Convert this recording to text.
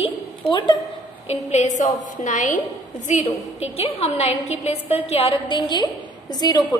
Put in place of 9 0। ठीक है, हम 9 की प्लेस पर क्या रख देंगे? 0 पुट।